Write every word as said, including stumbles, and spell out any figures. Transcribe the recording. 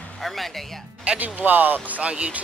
Or Monday, yeah. I do vlogs on YouTube.